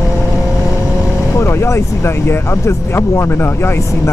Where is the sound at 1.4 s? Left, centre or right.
Left.